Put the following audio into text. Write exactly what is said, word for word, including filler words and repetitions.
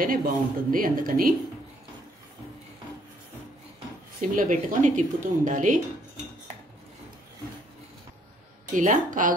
బాగుంటుంది. అందుకని సిమ్లో పెట్టుకొని తిప్పుతూ ఉండాలి. ఇలా కాగు.